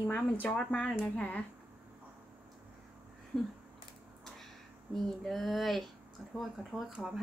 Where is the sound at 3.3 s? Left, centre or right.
Centre.